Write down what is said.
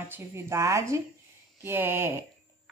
Atividade que é.